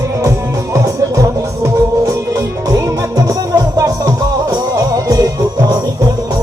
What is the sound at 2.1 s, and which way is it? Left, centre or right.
Music, right.